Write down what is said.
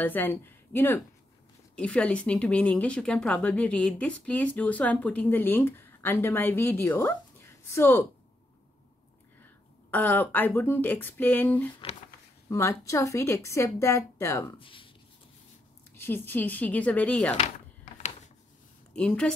And you know, if you're listening to me in English, you can probably read this. Please do so. I'm putting the link under my video. So I wouldn't explain much of it except that she gives a very interesting